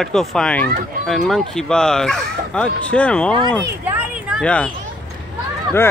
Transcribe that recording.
Let's go find and monkey bars. Achemo. Yeah. Do.